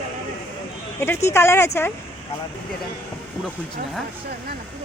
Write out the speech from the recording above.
এটার কি কালার আছে আর? কালার এটা পুরো খুলছি না, হ্যাঁ।